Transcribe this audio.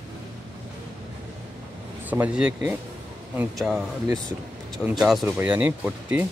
समझिए कि 49 रुपये, यानी 40।